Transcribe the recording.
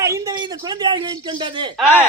5 வயது குழந்தையாக இருக்கின்றது.